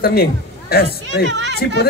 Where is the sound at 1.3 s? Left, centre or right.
Right.